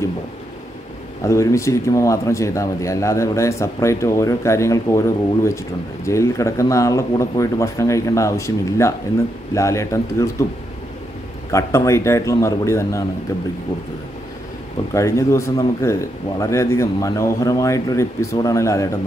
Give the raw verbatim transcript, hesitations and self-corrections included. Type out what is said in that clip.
അത് ഒരുമിച്ചിരിക്കുമ്പോൾ മാത്രം ചെയ്താൽ മതി. അല്ലാതെ ഇവിടെ സെപ്പറേറ്റ് ഓരോ കാര്യങ്ങൾക്കും ഓരോ റൂൾ വെച്ചിട്ടുണ്ട്. ജയിലിൽ കിടക്കുന്ന ആളുടെ കൂടെ പോയിട്ട് ഭക്ഷണം കഴിക്കേണ്ട ആവശ്യമില്ല എന്ന് ലാലേട്ടൻ തീർത്തും കട്ട റൈറ്റായിട്ടുള്ള മറുപടി തന്നെയാണ് ഗബ്രിക്ക് കൊടുത്തത്. അപ്പോൾ കഴിഞ്ഞ ദിവസം നമുക്ക് വളരെയധികം മനോഹരമായിട്ടുള്ളൊരു എപ്പിസോഡാണ് ലാലേട്ടൻ.